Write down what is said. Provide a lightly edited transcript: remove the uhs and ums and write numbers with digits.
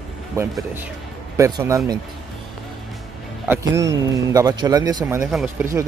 Buen precio, personalmente. Aquí en Gabacholandia se manejan los precios